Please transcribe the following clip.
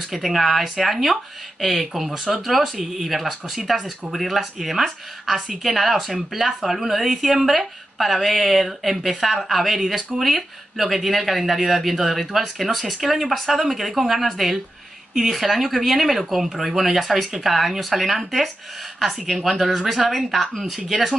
Que tenga ese año con vosotros y ver las cositas, descubrirlas y demás. Así que nada, os emplazo al 1 de diciembre para empezar a ver y descubrir lo que tiene el calendario de Adviento de Rituals, que no sé, es que el año pasado me quedé con ganas de él y dije: el año que viene me lo compro. Y bueno, ya sabéis que cada año salen antes, así que en cuanto los ves a la venta, si quieres